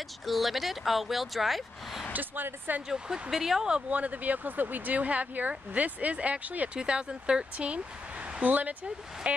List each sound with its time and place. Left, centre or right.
0.3 s speech: centre
2.1 s speech: right
2.9 s speech: centre
3.9 s speech: right
6.7 s speech: right